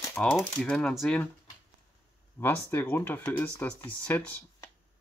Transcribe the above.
Auf. Wir werden dann sehen, was der Grund dafür ist, dass die Set